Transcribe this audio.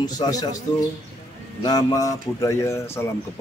Swastiastu, Namo Buddhaya, salam.